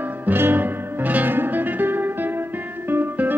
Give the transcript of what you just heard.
(no speech)